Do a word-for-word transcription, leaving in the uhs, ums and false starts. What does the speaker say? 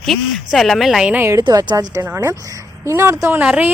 So எல்லாமே லைனாக எடுத்து வச்சாச்சிட்டேன் நான். இன்னொருத்தவங்க நிறைய.